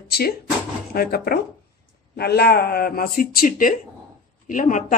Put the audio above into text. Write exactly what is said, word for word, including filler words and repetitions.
வச்சு அதுக்கப்புறம் நல்லா மசிச்சுட்டு இல்லை மற்ற.